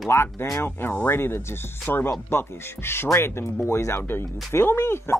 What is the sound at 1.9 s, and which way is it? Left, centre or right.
Speech, left.